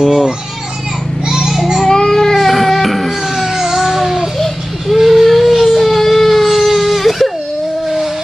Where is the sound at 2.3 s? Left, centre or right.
Centre.